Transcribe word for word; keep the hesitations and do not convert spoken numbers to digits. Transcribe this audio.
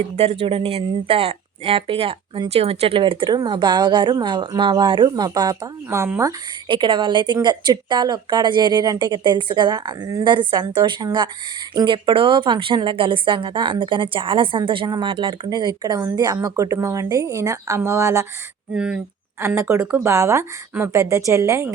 ఇద్దరు చూడండి ఎంత హ్యాపీగా మంచిగా ముచ్చట్లు పెడతారు. మా బావగారు, మా మా వారు, మా పాప, మా అమ్మ. ఇక్కడ వాళ్ళైతే ఇంకా చుట్టాలు ఒక్కడ చేరిరంటే ఇక తెలుసు కదా, అందరు సంతోషంగా ఇంకెప్పుడో ఫంక్షన్లో కలుస్తాం కదా, అందుకని చాలా సంతోషంగా మాట్లాడుకుంటే ఇక్కడ ఉంది అమ్మ కుటుంబం అండి. ఈయన అమ్మ వాళ్ళ అన్న కొడుకు బావ, మా పెద్ద చెల్లె.